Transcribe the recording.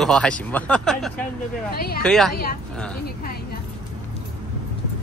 还行吧。可以啊，可以啊，可以啊，进去看一下。